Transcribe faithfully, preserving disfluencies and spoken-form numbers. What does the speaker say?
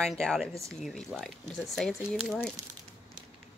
Find out if it's a U V light. Does it say it's a U V light?